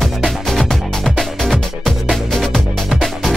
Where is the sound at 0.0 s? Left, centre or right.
Centre.